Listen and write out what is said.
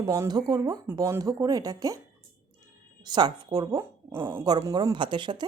বন্ধ করব, বন্ধ করে এটাকে সার্ভ করব গরম গরম ভাতের সাথে।